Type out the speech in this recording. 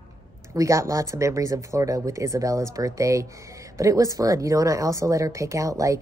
We got lots of memories in Florida with Isabella's birthday, but it was fun, you know, and I also let her pick out like